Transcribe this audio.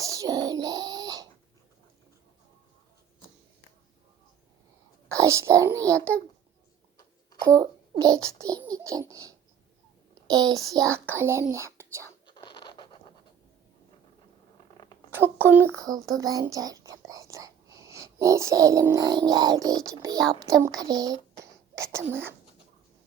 Şöyle. Kaşlarını ya da geçtiğim için siyah kalemle yapacağım. Çok komik oldu bence arkadaşlar. Neyse, elimden geldiği gibi yaptım Cricket'ımı.